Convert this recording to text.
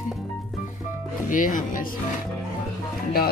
ये हम इसमें डाल।